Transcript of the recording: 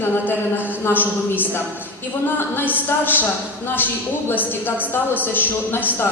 На теренах нашого міста. І вона найстарша в нашій області, так сталося, що найстарша.